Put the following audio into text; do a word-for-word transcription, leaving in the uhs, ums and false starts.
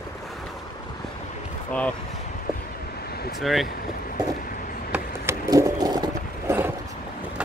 Wow, it's very